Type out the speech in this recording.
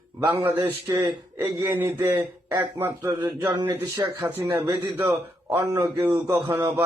বাংলাদেশকে এগিয়ে নিতে একমাত্র জননেত্রী শেখ হাসিনা ব্যতীত অন্য কেউ কখনো।